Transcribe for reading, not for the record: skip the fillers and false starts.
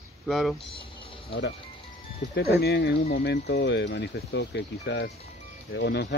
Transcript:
Claro. Ahora, usted también en un momento manifestó que quizás, o nos ha